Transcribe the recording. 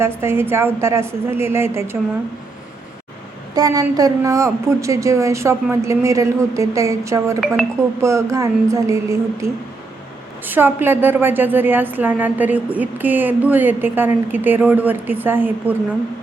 जास्त ह्याचा अवतार असं झालेला आहे त्याच्यामुळं. त्यानंतर न पुढचे जे शॉपमधले मिरल होते त्याच्यावर पण खूप घाण झालेली होती. शॉपला दरवाजा जरी असला ना तरी इतकी धूळ येते, कारण की ते रोडवरतीच आहे पूर्ण.